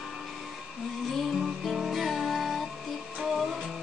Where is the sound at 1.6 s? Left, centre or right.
Centre.